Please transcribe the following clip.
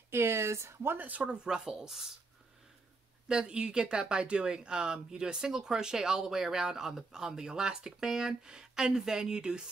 is one that sort of ruffles. That you get that by doing, you do a single crochet all the way around on the elastic band, and then you do